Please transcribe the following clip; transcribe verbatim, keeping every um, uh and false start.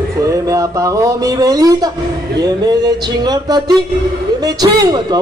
Se me apagó mi velita y en vez de chingarte a ti, que me chingo a tu